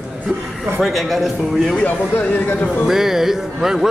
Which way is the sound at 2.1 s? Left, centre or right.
Left.